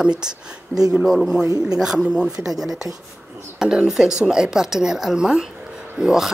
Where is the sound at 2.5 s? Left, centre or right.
Centre.